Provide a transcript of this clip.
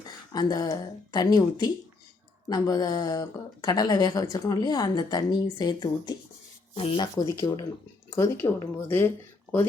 அந்த தண்ணி ஊற்றி நம்ம கடலை வேக வச்சுருக்கோம் இல்லையா, அந்த தண்ணியும் சேர்த்து ஊற்றி நல்லா கொதிக்க விடணும். கொதிக்க விடும்போது.